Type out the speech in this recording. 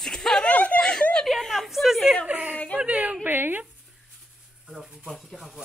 Sekarang dia nafsu sih. Kok dia yang pengen? Aduh, aku plastiknya aku.